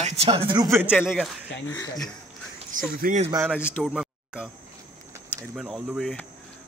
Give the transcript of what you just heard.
50 रुपए चलेगा. Chinese. So the thing is, man, I just towed my car. It went all the way.